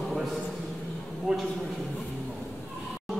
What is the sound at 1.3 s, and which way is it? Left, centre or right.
Speech, centre.